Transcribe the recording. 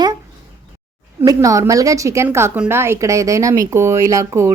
మీకు నార్మల్గా చికెన్ కాకుండా ఇక్కడ ఏదైనా మీకు ఇలా.